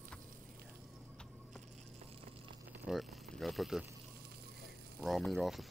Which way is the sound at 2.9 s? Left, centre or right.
Centre.